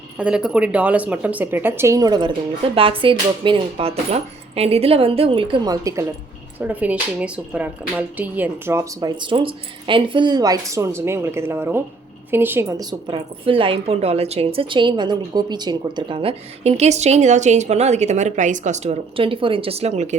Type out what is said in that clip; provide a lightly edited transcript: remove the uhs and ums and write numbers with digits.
அதில் இருக்கக்கூடிய டாலர்ஸ் மட்டும் செப்பரேட்டாக செயினோட வருது உங்களுக்கு. பேக் சைடு ஒர்க்குமே நீங்கள் பார்த்துக்கலாம். அண்ட் இதில் வந்து உங்களுக்கு மல்டி கலர் ஸோட ஃபினிஷிங்குமே சூப்பராக இருக்குது. Multi and drops white stones and full white ஸ்டோன்ஸுமே உங்களுக்கு இதில் வரும். ஃபினிஷிங் வந்து சூப்பராக இருக்கும். ஃபுல் ஐம்பொன் dollar chains. Chain வந்து உங்களுக்கு கோபி செயின் கொடுத்துருக்காங்க. In case chain ஏதாவது சேஞ்ச் பண்ணால் அதுக்கு ஏற்ற மாதிரி ப்ரைஸ் காஸ்ட் வரும். 24 இன்ச்சஸில் உங்களுக்கு.